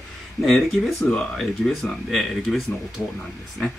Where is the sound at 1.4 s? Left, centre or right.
Centre.